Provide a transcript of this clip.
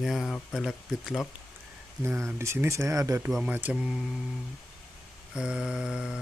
Pelek beadlock. Nah, di sini saya ada dua macam.